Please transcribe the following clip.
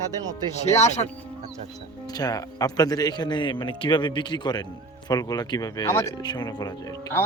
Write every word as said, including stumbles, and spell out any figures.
তাদের মতোই হবে। সে আশা। আচ্ছা আচ্ছা। আচ্ছা, আপনাদের এখানে মানে কিভাবে বিক্রি করেন ফলগুলা, কিভাবে আমাদের- সংগ্রহ করা যায় আর কি?